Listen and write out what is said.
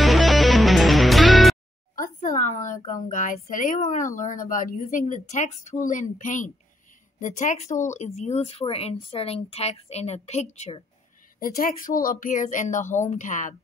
Assalamu alaikum guys. Today we're going to learn about using the text tool in Paint. The text tool is used for inserting text in a picture. The text tool appears in the Home tab.